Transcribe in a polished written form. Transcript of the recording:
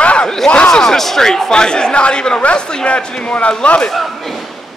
Wow. This is a straight fight. This is not even a wrestling match anymore, and I love it.